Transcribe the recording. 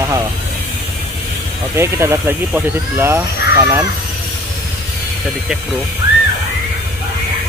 Mahal. Oke, kita lihat lagi posisi sebelah kanan. Bisa dicek, bro.